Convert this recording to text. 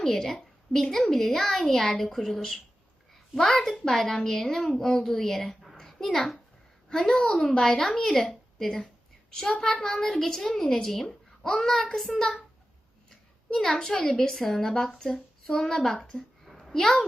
Yeri bildim bileli aynı yerde kurulur. Vardık bayram yerinin olduğu yere. Ninem, hani oğlum bayram yeri dedi. Şu apartmanları geçelim nineciğim. Onun arkasında. Ninem şöyle bir sağına baktı, soluna baktı. Yavrum.